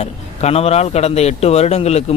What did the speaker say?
கணவரால் கடந்த 8 வருடங்களுக்கு.